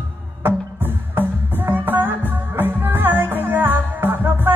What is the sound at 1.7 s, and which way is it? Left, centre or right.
Music, right.